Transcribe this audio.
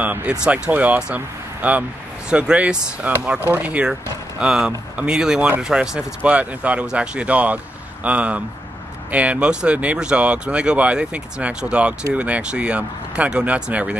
It's like totally awesome. So Grace, our corgi here, immediately wanted to try to sniff its butt and thought it was actually a dog. And most of the neighbors' dogs, when they go by, they think it's an actual dog too, and they actually kind of go nuts and everything.